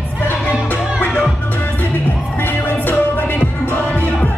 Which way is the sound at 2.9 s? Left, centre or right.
Left.